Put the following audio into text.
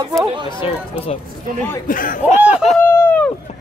Bro? Yes, sir. What's up?